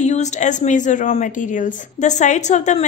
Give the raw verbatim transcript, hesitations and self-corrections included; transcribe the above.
Used as major raw materials. The sites of the